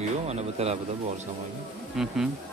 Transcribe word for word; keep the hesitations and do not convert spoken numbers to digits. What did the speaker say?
Yo'q, mana bu tarafida bor замок i. Mhm.